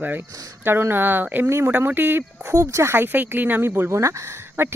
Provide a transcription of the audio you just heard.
বেরোয়। কারণ এমনি মোটামুটি খুব যে hi fi clean আমি বলবো না, বাট।